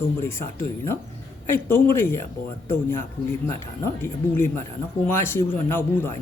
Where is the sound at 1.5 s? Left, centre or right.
Centre.